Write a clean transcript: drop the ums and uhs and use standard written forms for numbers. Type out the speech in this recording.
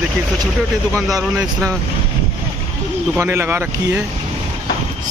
देखिए तो छोटे छोटे दुकानदारों ने इस तरह दुकानें लगा रखी है।